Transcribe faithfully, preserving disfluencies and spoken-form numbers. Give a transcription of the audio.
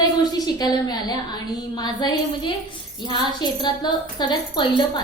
काही गोष्टी शिकायला मिळाल्या आणि माझं हे म्हणजे ह्या क्षेत्रातलं सगळ्यात पहिलं.